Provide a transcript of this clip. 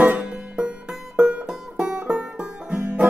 (no speech)